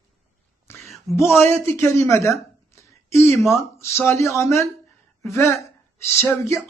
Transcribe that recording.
Bu ayeti kerimede iman, salih amel ve sevgi.